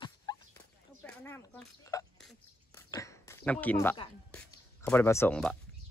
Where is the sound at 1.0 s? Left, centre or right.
Centre.